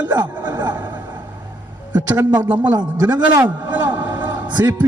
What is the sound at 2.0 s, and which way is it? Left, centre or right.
A man's voice, right.